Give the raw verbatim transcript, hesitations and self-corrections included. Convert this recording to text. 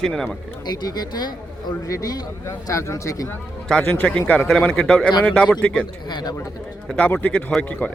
চিনেন আমাকে। এই টিকিটে অলরেডি চারজন চেকিং। চারজন চেকিং কারা তাহলে? মানে কি ডাব- মানে ডাবল টিকিট? হ্যাঁ, double ticket. Double ticket হয় কি করে?